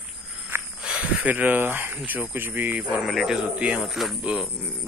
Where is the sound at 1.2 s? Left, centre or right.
Right.